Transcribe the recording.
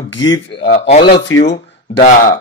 Give all of you the